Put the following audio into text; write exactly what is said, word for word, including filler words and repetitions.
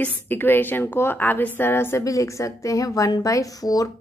इस इक्वेशन को आप इस तरह से भी लिख सकते हैं, one by four.